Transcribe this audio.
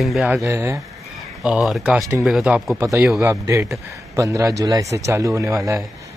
पे आ गए हैं और कास्टिंग पे का तो आपको पता ही होगा, अपडेट 15 जुलाई से चालू होने वाला है।